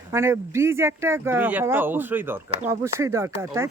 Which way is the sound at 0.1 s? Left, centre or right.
Centre.